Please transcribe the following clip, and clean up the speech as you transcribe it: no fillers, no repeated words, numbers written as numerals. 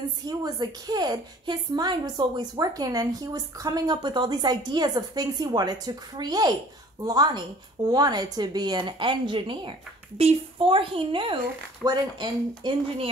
Since he was a kid, his mind was always working and he was coming up with all these ideas of things he wanted to create. Lonnie wanted to be an engineer before he knew what an engineer.